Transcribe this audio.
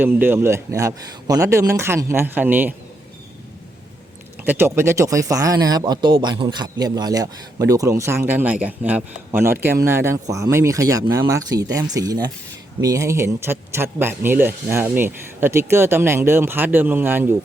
เดิมๆเลยนะครับ หัวน็อตเดิมทั้งคันนะคันนี้ กระจกเป็นกระจกไฟฟ้านะครับออโต้บานคนขับเรียบร้อยแล้ว มาดูโครงสร้างด้านในกันนะครับหัวน็อตแก้มหน้าด้านขวาไม่มีขยับนะ mark สีแต้มสีนะ มีให้เห็นชัดๆแบบนี้เลยนะครับนี่สติกเกอร์ตำแหน่งเดิม part เดิมโรงงานอยู่